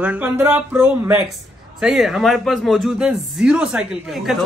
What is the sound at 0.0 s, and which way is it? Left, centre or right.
A man's voice, centre.